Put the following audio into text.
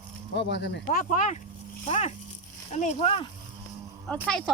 พอบ่ใช่ไหม พอพอพออันนี้พอ เอาใส่